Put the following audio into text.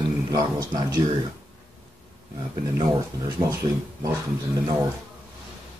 In Lagos, Nigeria, up in the north, and there's mostly Muslims in the north.